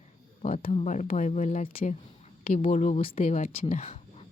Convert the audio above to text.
প্রথমবার ভয় ভয় লাগছে, কি বলবো বুঝতেই পারছি না।